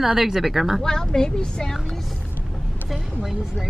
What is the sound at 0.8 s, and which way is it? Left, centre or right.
Speech, centre.